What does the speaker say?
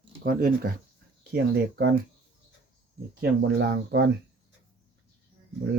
ก่อนอื่นก็เคียงเลขก่อน เคียงบนรางก่อน บน